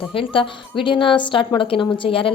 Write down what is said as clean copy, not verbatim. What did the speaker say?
ಹೇಳ್ತಾ ವಿಡಿಯೋನ ಸ್ಟಾರ್ಟ್ ಮಾಡೋಕ್ಕಿಂತ ಮುಂಚೆ ಯಾರೆಲ್ಲ